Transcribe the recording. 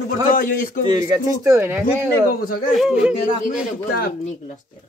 पर्छ यो यसको त्यस्तो होइन। नै गएको छ क्या, त्यहाँ राख्नु चुपचाप। निक्लोस्।